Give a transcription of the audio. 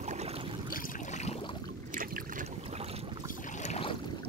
(no speech)